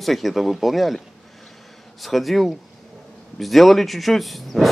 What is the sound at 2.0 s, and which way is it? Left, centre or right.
A man's voice, centre.